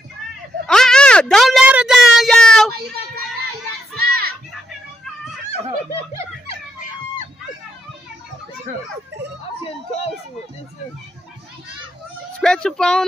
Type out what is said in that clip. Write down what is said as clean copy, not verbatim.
Don't let her down, y'all. I'm getting closer with this. Scratch your phone.